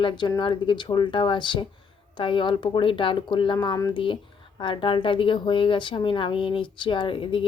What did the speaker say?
জন্য। আর এদিকে ঝোলটাও আছে, তাই অল্প করেই ডাল করলাম আম দিয়ে। আর ডালটা এদিকে হয়ে গেছে, আমি নামিয়ে নিচ্ছি। আর এদিকে।